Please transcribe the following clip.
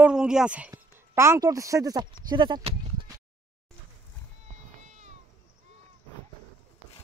तोड़ दूंगी यहाँ से, टांग तोड़, सीधे चल, सीधा चल।